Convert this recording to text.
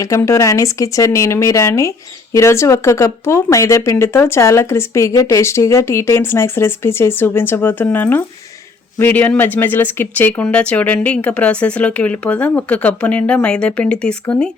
Welcome to Rani's kitchen. నేను మీ రాణి. ఈరోజు ఒక్క కప్పు మైదా పిండితో చాలా క్రిస్పీగా టేస్టీగా tea time snacks recipe చేసి చూపించబోతున్నాను. వీడియోని మధ్య మధ్యలో స్కిప్ చేయకుండా చూడండి. ఇంకా ప్రాసెస్లోకి వెళ్ళిపోదాం. ఒక కప్పు నిండా మైదా పిండి తీసుకుని